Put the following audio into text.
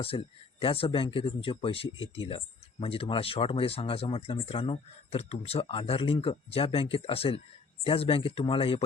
असेल त्याच बँकेत तुमचे पैसे येतील. म्हणजे तुम्हाला शॉर्टमध्ये सांगायचं म्हटलं मित्रांनो, तर तुमचं आधार लिंक ज्या बँकेत असेल त्याच बँकेत तुम्हाला हे.